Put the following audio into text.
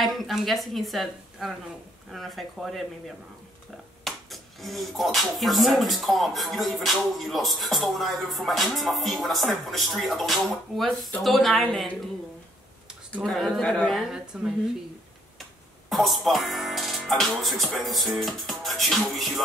I'm guessing he said, I don't know if I caught it, maybe I'm wrong. But You can't talk for a second, it's calm. You don't even know you lost. Stone Island from my head to my feet. When I step on the street, I don't know what. What's Stone Island? Ooh. Stone Island from my head to my feet. Cost, but I know it's expensive. She told me she